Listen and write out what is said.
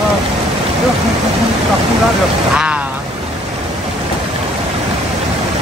Ah.